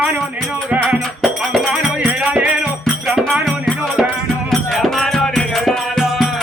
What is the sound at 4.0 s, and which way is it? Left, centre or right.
Music, centre.